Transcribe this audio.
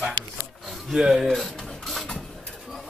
Back of the stump. Yeah.